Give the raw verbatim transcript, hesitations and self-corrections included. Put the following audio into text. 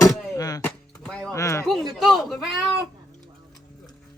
อืม ไม่ว่า อืม กุ้งอยู่ตู้ขึ้นไปเอา